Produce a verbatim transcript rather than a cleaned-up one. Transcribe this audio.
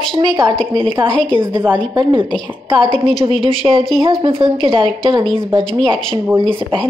में कार्तिक ने लिखा है कि इस दिवाली पर मिलते हैं। कार्तिक ने जो वीडियो शेयर की है उसमें फिल्म के डायरेक्टर अनीस बज्मी एक्शन बोलने से पहले।